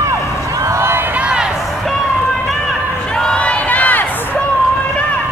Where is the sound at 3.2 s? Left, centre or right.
Centre.